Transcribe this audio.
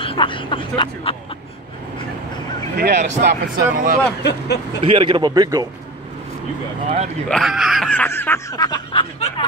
You took too long. He had to stop at 7-Eleven. He had to get him a big gulp. You got it. I had to get.